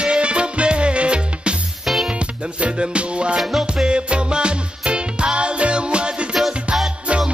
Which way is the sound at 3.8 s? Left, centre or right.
Right.